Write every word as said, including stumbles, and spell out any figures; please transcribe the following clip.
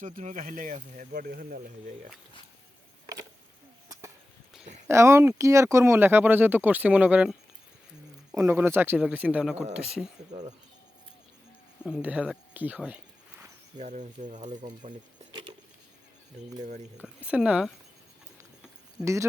চতুর্মুখী হেলে গেছে, বট গাছের নালে হয়ে যায় গাছটা। এখন কি আর করবো, লেখাপড়া যেহেতু করছি মনে করেন অন্য কোনো চাকরি বাকরি চিন্তা ভাবনা করতেছি। করো। দেখা যাক কি হয়। গার্মেন্টসে ভালো কোম্পানি ঢুকলে বাড়ি হবে। আচ্ছা না, ডিজিটাল।